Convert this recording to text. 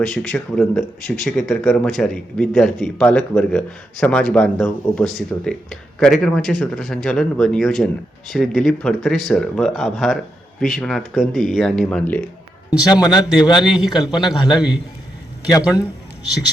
शिक्षक वृंद, शिक्षकेतर कर्मचारी, विद्यार्थी, पालकवर्ग, समाज बांधव उपस्थित होते. कार्यक्रमाचे सूत्रसंचालन व नियोजन श्री दिलीप फडतरे सर व आभार विश्वनाथ कंदी यांनी मानले. त्यांच्या मनात देवाने ही कल्पना घालावी की आपण शिक्षण.